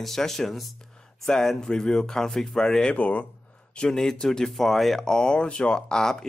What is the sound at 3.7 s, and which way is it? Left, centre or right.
Speech, centre.